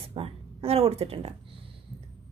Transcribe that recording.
1 അങ്ങനെ കൊടുത്തിട്ടുണ്ട്.